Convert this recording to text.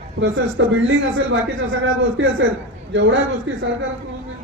प्रशस्त बिल्डिंग असेल, बाकीच्या सगळ्या गोष्टी असेल, जेवढ्या गोष्टी सरकारकडून.